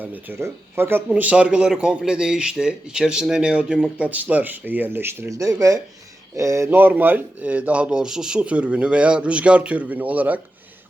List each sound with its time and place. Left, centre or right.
0.0 s speech: right
0.3 s speech: right
1.2 s speech: right
5.3 s speech: right
6.3 s speech: right
6.7 s speech: right